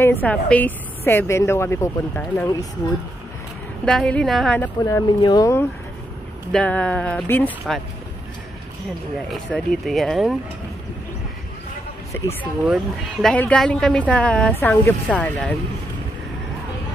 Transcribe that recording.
Ngayon sa Phase 7 daw kami pupunta ng Eastwood. Dahil hinahanap po namin yung The Bean Spot. Ayan guys. So dito yan. Sa Eastwood. Dahil galing kami sa Samgyeopsalan.